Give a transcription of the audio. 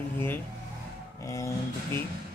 Here and the tape.